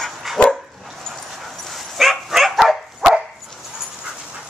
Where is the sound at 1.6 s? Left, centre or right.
Centre.